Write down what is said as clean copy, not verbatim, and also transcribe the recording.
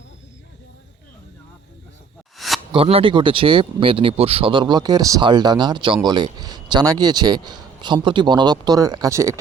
ঘটনাটি ঘটেছে মেদিনীপুর সদর ব্লকের শালডাঙ্গার জঙ্গলে। জানা গিয়েছে, সম্প্রতি বন দপ্তরের কাছে একটি